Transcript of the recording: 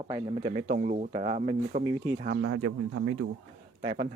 ไปเนี่ยมันจะไม่ตรงรูแต่ว่ามันก็มีวิธีทำนะครับเดี๋ยวผมทำให้ดูแต่ปัญ